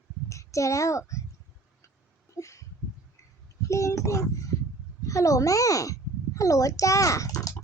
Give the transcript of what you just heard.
เจอแล้ว ลิงลิง ฮัลโหลแม่ ฮัลโหลจ้า